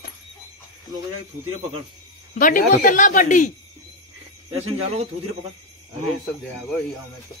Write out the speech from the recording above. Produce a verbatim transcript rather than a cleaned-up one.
लोग जाके थूथरे पकड़। बड़ी बोतल ला बड़ी। ऐसे जालो को थूथरे पकड़। अरे सब जाएगा ये हमें तो।